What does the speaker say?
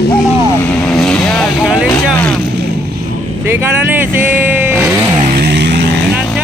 Yan, Galicia. Si Kanani, si Ganancia.